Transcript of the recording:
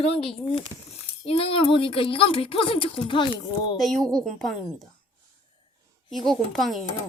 그런 게 있는 걸 보니까 이건 100% 곰팡이고. 네, 요거 곰팡이입니다. 이거 곰팡이에요.